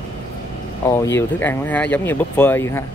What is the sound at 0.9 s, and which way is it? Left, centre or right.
Speech, centre.